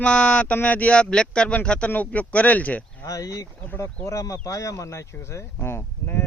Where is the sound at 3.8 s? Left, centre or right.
Left.